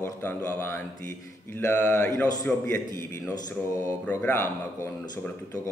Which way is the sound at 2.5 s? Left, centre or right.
Centre.